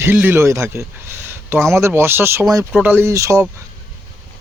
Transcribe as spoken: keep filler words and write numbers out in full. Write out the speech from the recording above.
ঢিল ঢিল হয়ে থাকে। তো আমাদের বর্ষার সময় টোটালি সব।